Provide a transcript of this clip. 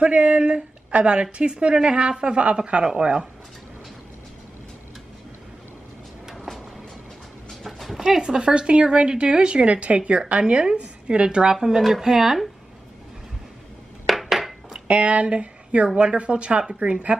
Put in about a teaspoon and a half of avocado oil. Okay, so the first thing you're going to do is you're going to take your onions, you're going to drop them in your pan, and your wonderful chopped green pepper.